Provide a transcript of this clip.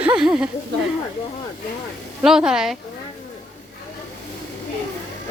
บ่ฮอดบ่ฮอดบ่ฮอด โลเท่าไหร่ ประมาณ